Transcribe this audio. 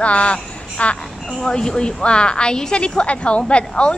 I usually cook at home, but only.